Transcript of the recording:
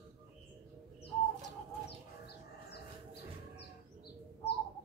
(no speech)